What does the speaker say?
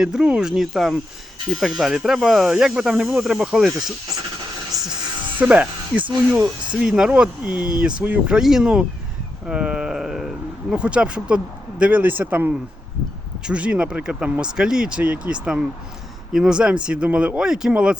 Дружні там і так далі. Треба, як би там не було, треба хвалити себе і свій народ, і свою країну. Ну, хоча б щоб то дивилися там чужі, наприклад, там москалі чи якісь там іноземці, думали: "О, які молодці".